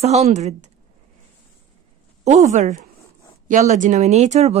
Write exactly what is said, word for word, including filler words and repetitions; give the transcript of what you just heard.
مية over، يلا denominator.